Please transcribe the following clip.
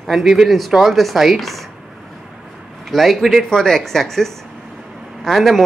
And we will install the sides like we did for the x-axis and the